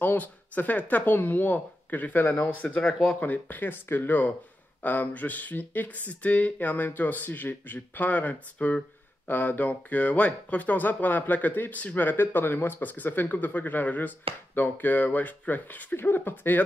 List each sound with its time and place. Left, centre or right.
0.0 s speech: left
3.2 s speech: left